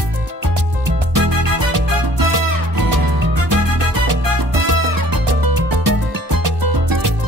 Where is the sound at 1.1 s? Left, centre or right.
Right.